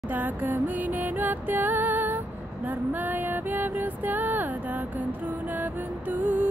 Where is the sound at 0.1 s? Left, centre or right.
Right.